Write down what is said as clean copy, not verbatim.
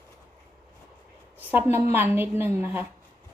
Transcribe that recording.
ซับน้ำมันนิดนึงนะคะ